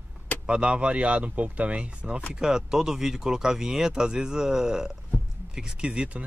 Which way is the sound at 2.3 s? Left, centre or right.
Centre.